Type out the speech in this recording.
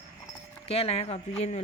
แกะอะไรกับตู้เย็นไว้